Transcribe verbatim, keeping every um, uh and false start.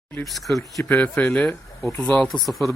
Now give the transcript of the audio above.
Philips kırk iki P F L otuz altı sıfır.